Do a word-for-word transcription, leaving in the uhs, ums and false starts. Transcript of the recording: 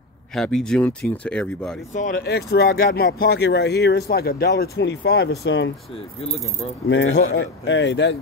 Happy Juneteenth to everybody. It's all the extra I got in my pocket right here. It's like a dollar twenty-five or something. Shit, good looking, bro. Man, hey, hey, that.